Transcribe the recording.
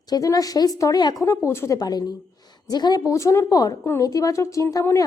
চেতনা সেই স্তরে এখনও পৌঁছতে পারেনি, যেখানে পৌঁছানোর পর কোনো নেতিবাচক চিন্তা মনে।